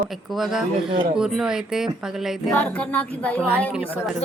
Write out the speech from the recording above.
ఎక్కువగా ఊర్లో అయితే పగలైతే పొలానికి వెళ్ళిపోతారు.